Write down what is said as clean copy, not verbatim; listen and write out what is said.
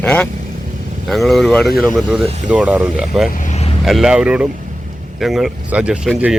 ഞങ്ങൾ ഒരുപാട് കിലോമീറ്റർ ഇത് ഓടാറുണ്ട്. അപ്പോൾ എല്ലാവരോടും ഞങ്ങൾ സജഷൻ ചെയ്യും.